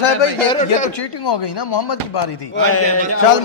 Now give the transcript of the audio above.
भाई ये तो चीटिंग हो गई ना, मोहम्मद की बारी थी। चल।